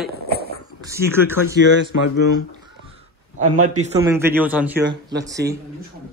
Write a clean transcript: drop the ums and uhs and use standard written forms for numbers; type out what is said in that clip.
Secret cut here is my room. I might be filming videos on here. Let's see.